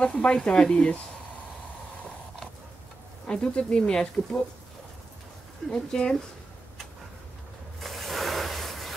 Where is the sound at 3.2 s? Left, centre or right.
Left.